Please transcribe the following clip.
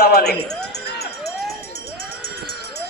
రావాలి.